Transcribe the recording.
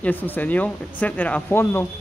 Qué sucedió, etcétera, a fondo.